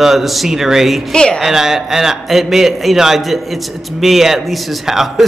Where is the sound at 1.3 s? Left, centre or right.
Centre.